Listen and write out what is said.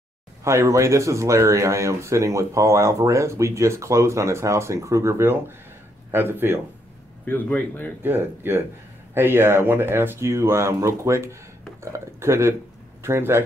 Hi, everybody. This is Larry. I am sitting with Paul Alvarez. We just closed on his house in Krugerville. How's it feel? Feels great, Larry. Good, good. Hey, I want to ask you real quick, could a transaction